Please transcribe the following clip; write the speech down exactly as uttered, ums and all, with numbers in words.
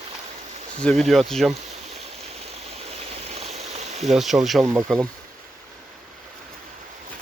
Size video atacağım. Biraz çalışalım bakalım.